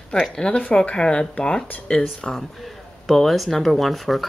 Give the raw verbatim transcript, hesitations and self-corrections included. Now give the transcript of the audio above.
Alright, another photo card I bought is um, Boa's number one photo card.